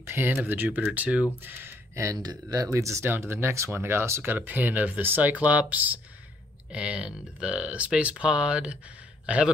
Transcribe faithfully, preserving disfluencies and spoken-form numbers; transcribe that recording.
Pin of the Jupiter two, and that leads us down to the next one. I also got a pin of the Cyclops and the Space Pod. I have a